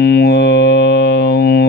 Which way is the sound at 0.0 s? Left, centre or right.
Left.